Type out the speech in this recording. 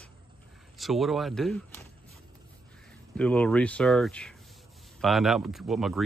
So what do I do? Do a little research, find out what my grease